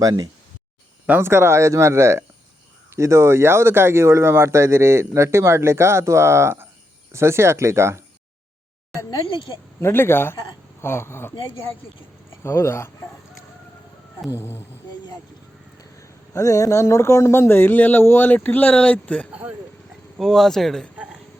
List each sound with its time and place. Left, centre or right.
0.0 s speech: right
1.2 s speech: right
9.8 s a man's voice: left
12.4 s speech: left
14.3 s speech: left
15.8 s a man's voice: left; by 19.3 s centre
19.3 s speech: centre
20.1 s speech: centre